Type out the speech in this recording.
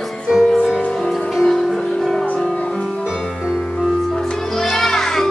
친구야.